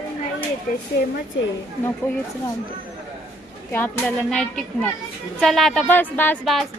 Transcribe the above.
नाही, ते सेमच आहे. नको, हेच राहू दे, ते आपल्याला नाही टिकणार. चला आता, बस बस बस.